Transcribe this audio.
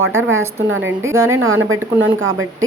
Water వేస్తున్నానండి. గానే నానబెట్టుకున్నాను కాబట్టి.